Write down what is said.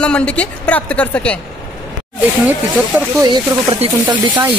मंडी की प्राप्त कर सकें। देखेंगे 7501 रुपये प्रति क्विंटल बिका।